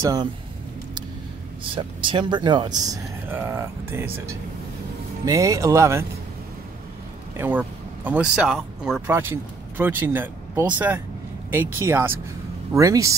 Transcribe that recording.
September, no, it's, what day is it? May 11th, and I'm with Sal, and we're approaching the Bolsa A kiosk. Remy.